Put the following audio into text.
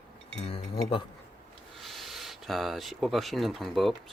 호박. 자, 호박 심는 방법.